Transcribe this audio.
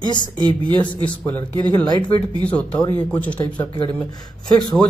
इस ABS spoiler की। देखिए light weight piece होता है और ये कुछ इस टाइप से आपकी गाड़ी में फिक्स हो।